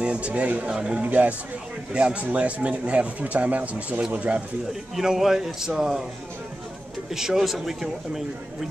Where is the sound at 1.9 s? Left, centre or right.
Right.